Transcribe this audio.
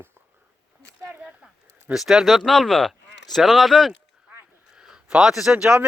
Mister Dörtnal. Mister Dörtnal mı? Senin adın? Fatih, sen cami.